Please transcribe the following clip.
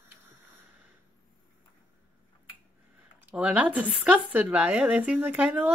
Well, they're not disgusted by it. They seem to kind of